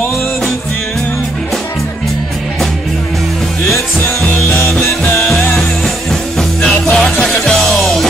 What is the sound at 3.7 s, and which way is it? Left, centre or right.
Music, left.